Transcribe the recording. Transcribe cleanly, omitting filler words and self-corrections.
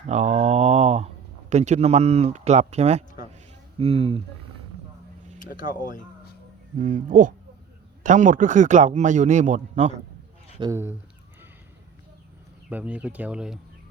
อ๋อ เป็นชุดน้ำมันกลับใช่ไหม ครับ แล้วเข้า oil โอ้ ทั้งหมดก็คือกลับมาอยู่นี่หมดเนาะ ครับ เออ แบบนี้ก็แจ๋วเลย